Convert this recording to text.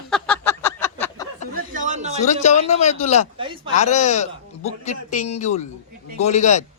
सूरज चव्हाण ना माहित तुला? अरे बुक्की टिंगुल गोलीगत.